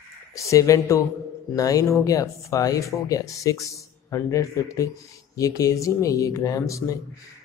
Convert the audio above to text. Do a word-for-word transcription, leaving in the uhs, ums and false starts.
Seven to nine हो गया, five हो गया, six hundred fifty, ये केजी में, ये ग्राम्स में।